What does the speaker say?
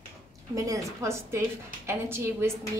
Minutes positive energy with me.